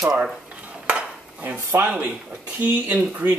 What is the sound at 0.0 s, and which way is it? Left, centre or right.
Dishes, centre.